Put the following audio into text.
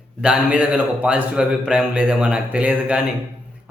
దాని మీద వీళ్ళకు పాజిటివ్ అభిప్రాయం లేదేమో నాకు తెలియదు, కానీ.